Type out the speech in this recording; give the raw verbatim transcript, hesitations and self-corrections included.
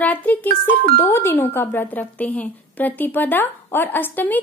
नवरात्रि के सिर्फ दो दिनों का व्रत रखते हैं, प्रतिपदा और अष्टमी।